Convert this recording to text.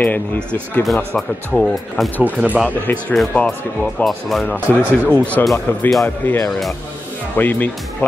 And he's just given us like a tour and talking about the history of basketball at Barcelona. So this is also like a VIP area where you meet